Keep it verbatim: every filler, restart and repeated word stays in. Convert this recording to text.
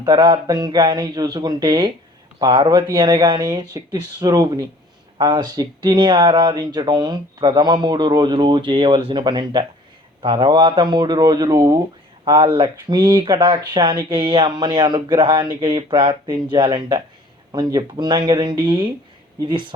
అంతరార్థం కానీ చూసుకుంటే పార్వతి అనగానే శక్తి స్వరూపిణి. ఆ శక్తిని ఆరాధించటం ప్రథమ మూడు రోజులు చేయవలసిన పనంట. తర్వాత మూడు రోజులు ఆ లక్ష్మీ కటాక్షానికై, అమ్మని అనుగ్రహానికై ప్రార్థించాలంట. మనం చెప్పుకున్నాం కదండి ఇది.